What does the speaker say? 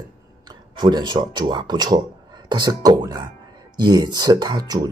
妇人说：“主啊，不错，但是狗呢，也吃他主。”